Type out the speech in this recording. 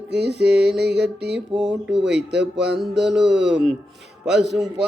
சேலை கட்டி போட்டு வைத்த பந்தலும் பசும்.